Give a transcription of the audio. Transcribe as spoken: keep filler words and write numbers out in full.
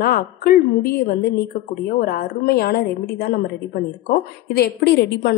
அக்கிள் முடியை வந்து நீக்கக்கூடிய ஒரு அருமையான ரெமெடி தான் நம்ம ரெடி பண்ணியிருக்கோம். இதை எப்படி ரெடி பண்ண